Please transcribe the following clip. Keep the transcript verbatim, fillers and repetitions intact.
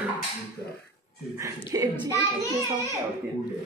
K F G.